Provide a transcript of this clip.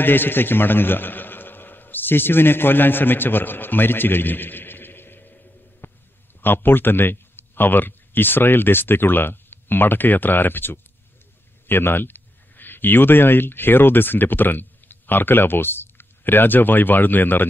ദേശത്തേക്ക് മടങ്ങുക. ശിശുവിനെ കൊല്ലാൻ ശ്രമിച്ചവർ മരിച്ചു കഴിഞ്ഞു. അപ്പോൾ തന്നെ അവർ ഇസ്രായേൽ ദേശത്തേക്കുള്ള മടക്കയാത്ര ആരംഭിച്ചു. എന്നാൽ യൂദയായിൽ ഹേറോദേസിന്റെ പുത്രൻ അർക്കലാവോസ് രാജാവായി വാഴുന്നു എന്നറിഞ്ഞ.